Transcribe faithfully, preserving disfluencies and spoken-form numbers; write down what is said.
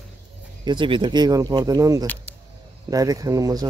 यो चाहिँ भित्र केही गर्नु पर्दैन नि त, डाइरेक्ट खानु मजा।